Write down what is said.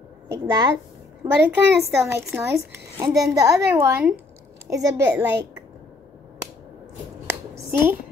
Like that. But it kind of still makes noise. And then the other one is a bit like, see?